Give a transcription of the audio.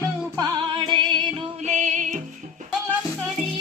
పాడేనులే.